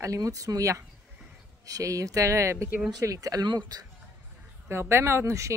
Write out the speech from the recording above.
אלימות סמויה, שהיא יותר בכיוון של התעלמות. והרבה מאוד נשים